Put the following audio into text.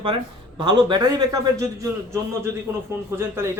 পারেন। ভালো ব্যাটারি ব্যাকআপের জন্য যদি কোনো ফোন খোঁজেন, তাহলে এটা।